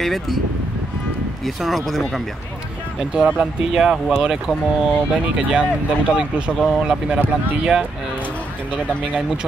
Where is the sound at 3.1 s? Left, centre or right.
Right.